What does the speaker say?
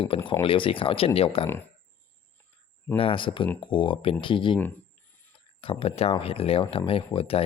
ซึ่งเป็นของเหลวสีขาวเช่นเดียวกัน น่าสะพรึงกลัวเป็นที่ยิ่ง ข้าพเจ้าเห็นแล้วทำให้หัวใจ